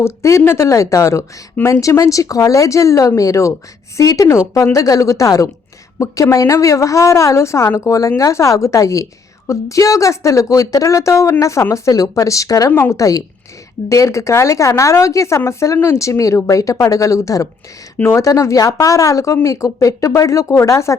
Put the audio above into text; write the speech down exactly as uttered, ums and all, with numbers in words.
ఉత్తీర్ణతలవుతారు. మంచి మంచి కాలేజీల్లో మీరు సీటును పొందగలుగుతారు. ముఖ్యమైన వ్యవహారాలు సానుకూలంగా సాగుతాయి. ఉద్యోగస్తులకు ఇతరులతో ఉన్న సమస్యలు పరిష్కారం అవుతాయి. దీర్ఘకాలిక అనారోగ్య సమస్యల నుంచి మీరు బయటపడగలుగుతారు. నూతన వ్యాపారాలకు మీకు పెట్టుబడులు కూడా.